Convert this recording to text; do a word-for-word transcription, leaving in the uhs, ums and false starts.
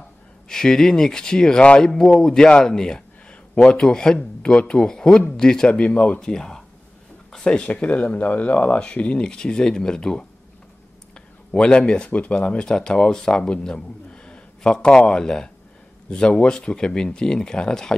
شیرینی کچی غایب بووە و دیار نییە. وتحد وتحدث بموتها. قسەی شەکرە لەم لاوە لەوەڵا شیرینی کچی زەید مردووە. ولم يثبت بەڵام هێشتا تەواو سابوت نەبوو. فقال زوجتك بنتي إن كانت حية.